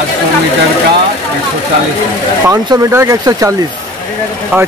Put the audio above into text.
500 metre का 140। 500 metre का 140।